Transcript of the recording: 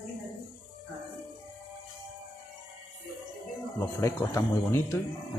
Los frescos están muy bonitos.